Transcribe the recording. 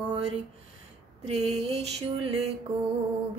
त्रिशूल को।